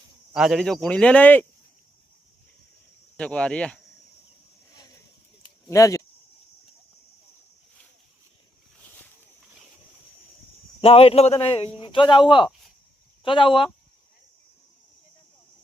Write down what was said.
આ જડી જો કુણી લે લે શકો આ રહી લે અર્જુન. ના હવે એટલે બધા નહીં. ચો જાવું હો, ચો જાવું હો.